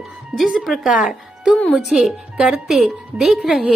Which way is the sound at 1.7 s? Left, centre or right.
Centre.